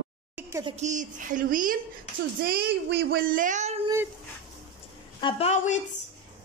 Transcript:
كتاكيت حلوين. Today we will learn about.